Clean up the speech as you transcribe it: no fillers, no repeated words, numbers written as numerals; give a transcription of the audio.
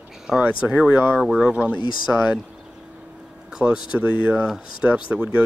All right, so here we are. We're over on the east side, close to the steps that would go